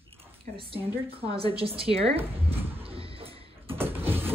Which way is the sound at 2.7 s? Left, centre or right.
Right.